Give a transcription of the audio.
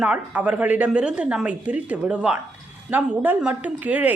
அவர்களிடமிருந்து நம்மை பிரித்து விடுவான். நம் உடல் மட்டும் கீழே.